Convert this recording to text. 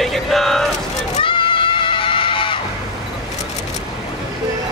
Γυμνά.